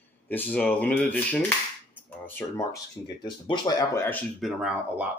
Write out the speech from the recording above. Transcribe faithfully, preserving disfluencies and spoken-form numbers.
This is a limited edition. Uh, certain marks can get this. The Busch Light Apple actually has been around a lot.